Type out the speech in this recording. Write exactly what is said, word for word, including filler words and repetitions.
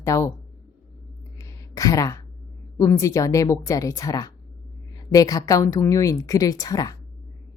다오. 가라. 움직여 내 목자를 쳐라. 내 가까운 동료인 그를 쳐라.